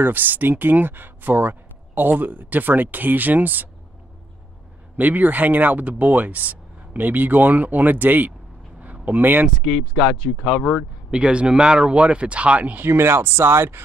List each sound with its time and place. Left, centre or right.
0.0 s speech: right
4.9 s speech: right
9.6 s speech: centre
11.1 s speech: right
12.8 s speech: right